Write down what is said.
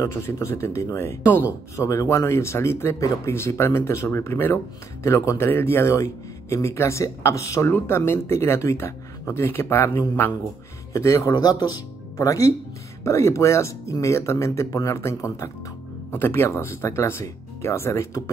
1879. Todo sobre el guano y el salitre, pero principalmente sobre el primero, te lo contaré el día de hoy en mi clase absolutamente gratuita. No tienes que pagar ni un mango. Yo te dejo los datos por aquí para que puedas inmediatamente ponerte en contacto. No te pierdas esta clase que va a ser estupenda.